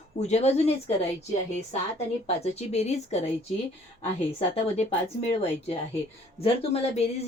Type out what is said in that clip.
उजव्या बाजूनेच करायची आहे. 7 आणि 5ची बेरीज करायची आहे. 7मध्ये 5 मिळवायचे आहे. जर तुम्हाला बेरीज